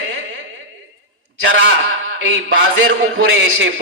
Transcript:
যারা এই বাজের উপরে এসে।